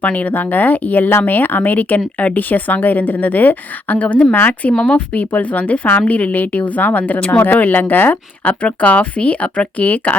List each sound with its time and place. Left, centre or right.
0.0 s speech: left
4.0 s speech: left
7.3 s speech: left
8.6 s speech: left